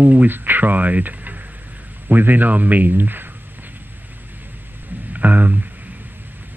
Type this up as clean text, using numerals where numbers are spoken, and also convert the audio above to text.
Always tried, within our means,